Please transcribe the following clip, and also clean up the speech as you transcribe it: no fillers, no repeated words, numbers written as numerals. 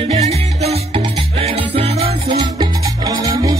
Viejito, pero sabroso.